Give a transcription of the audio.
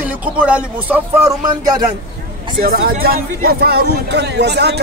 الكبرى المصفر من غدا سراجا وفاروقا وذاك.